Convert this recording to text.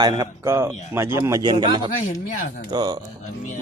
นะครับ ก็มาเยี่ยมมาเยือนกันนะครับ เคยเห็นเมีย ก็ เมีย